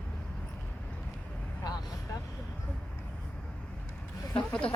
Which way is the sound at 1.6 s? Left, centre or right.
Left.